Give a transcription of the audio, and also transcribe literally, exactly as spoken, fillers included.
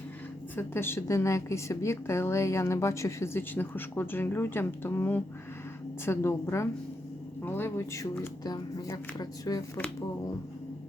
Це теж іде на якийсь об'єкт, але я не бачу фізичних ушкоджень людям, тому це добре. Але ви чуєте, як працює П П О.